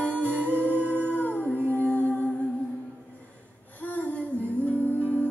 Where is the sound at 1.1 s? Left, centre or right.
Left.